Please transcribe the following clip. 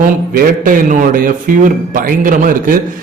வேட்டையனுடைய fever பயங்கரமா இருக்கு.